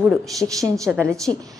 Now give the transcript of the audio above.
శిక్షించదలిచి.